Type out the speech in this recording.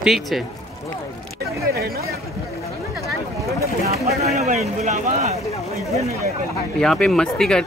ठीक है। यहाँ पे मस्ती कर।